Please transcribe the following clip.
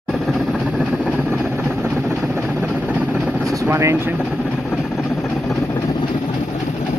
This is one engine.